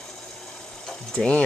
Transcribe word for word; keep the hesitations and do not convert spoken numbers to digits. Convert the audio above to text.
Damn.